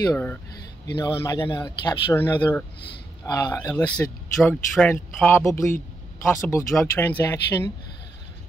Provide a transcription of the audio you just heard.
Or, you know, am I going to capture another illicit drug possible drug transaction?